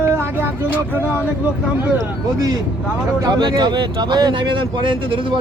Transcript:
আগে একজন ওঠে না, অনেক লোক নামবে। বৌদি, তবে, তবে, তবে। নামিয়ে দেন, পরে এনতে ধরে দেবো।